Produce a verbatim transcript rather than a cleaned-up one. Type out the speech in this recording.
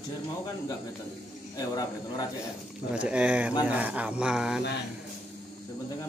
J R mau kan enggak battle. Eh, ora battle, ora C R. Ora C R ya, aman. Yang penting kan.